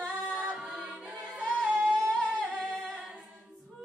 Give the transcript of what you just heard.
Put it in his hands.